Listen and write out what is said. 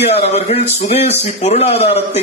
அவர்கள் சுதேசி பொருளாதாரத்தை.